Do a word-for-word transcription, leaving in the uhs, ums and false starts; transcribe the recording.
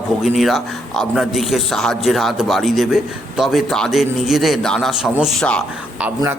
ভগিনীরা আপনার দিকে সাহায্যের হাত বাড়িয়ে দেবে, তবে তাদের নিজেদের নানা সমস্যা আপনার।